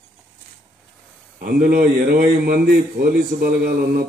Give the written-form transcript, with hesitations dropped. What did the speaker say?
అందులో 20 మంది పోలీసు బలగాలు ఉన్న.